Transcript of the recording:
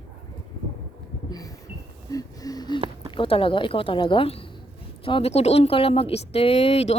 Ikaw talaga, ikaw talaga. Sabi ko doon ka lang mag-stay. Doon.